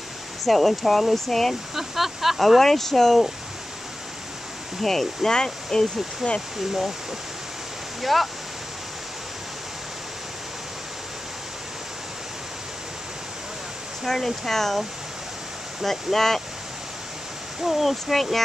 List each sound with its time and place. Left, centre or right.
0.5 s speech: centre
1.8 s speech: centre
4.8 s speech: centre
8.0 s speech: centre
14.0 s speech: centre
15.8 s speech: centre
17.6 s speech: centre